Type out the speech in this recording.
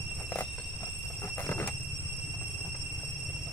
(no speech)